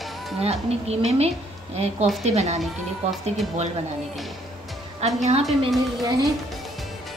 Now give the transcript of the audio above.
अपने कीमे में कोफ्ते बनाने के लिए, कोफ्ते के बॉल बनाने के लिए। अब यहाँ पे मैंने लिया है।